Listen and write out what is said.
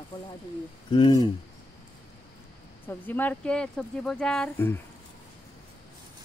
Sabji market, sabji bojar.